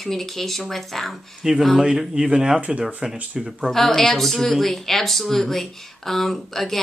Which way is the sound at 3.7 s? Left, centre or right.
Centre.